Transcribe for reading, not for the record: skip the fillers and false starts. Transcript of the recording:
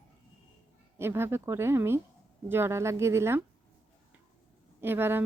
এভাবে করে আমি জোড়া লাগিয়ে দিলাম। এবার আমি।